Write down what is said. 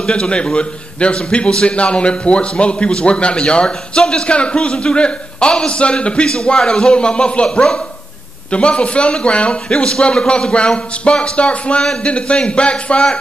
Residential neighborhood. There were some people sitting out on their porch, some other people working out in the yard. So I'm just kind of cruising through there. All of a sudden, the piece of wire that was holding my muffler up broke. The muffler fell on the ground. It was scrubbing across the ground. Sparks start flying. Then the thing backfired.